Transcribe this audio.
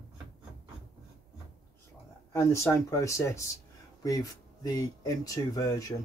Just like that. And the same process with the M2 version.